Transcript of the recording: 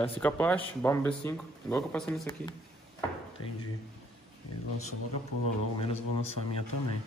É Cicaplast, Balm B5, igual que eu passei nisso aqui. Entendi. Ele lançou logo a pula, logo menos vou lançar a minha também.